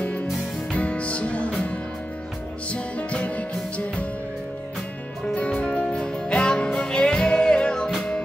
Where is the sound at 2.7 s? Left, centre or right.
Left.